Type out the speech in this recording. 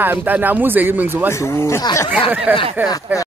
Mntanami uze kimi ngizobadubula.